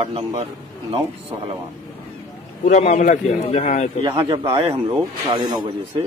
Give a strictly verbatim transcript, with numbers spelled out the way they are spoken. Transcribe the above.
Ward number नौ सोहलवा। पूरा मामला क्या है यहाँ आए तो? यहाँ जब आए हम लोग साढ़े नौ बजे से।